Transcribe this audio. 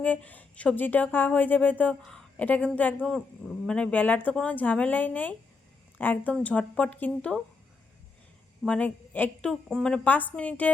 সবজিটাও খাওয়া হয়ে যাবে। তো এটা কিন্তু একদম মানে বেলার তো কোনো ঝামেলাই নেই, একদম ঝটপট কিন্তু, মানে একটু মানে 5 মিনিটের।